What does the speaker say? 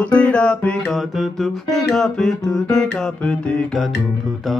Ti da pi ka tu tu ti ka pi tu ki ka pi ti ka tu pu ta.